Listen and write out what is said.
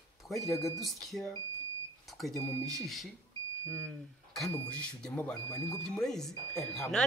Twagiraga dusya tukajya mu mijishi, kandi umujishi ujyamo abantu bane. Ingobyi murayizi? Nta.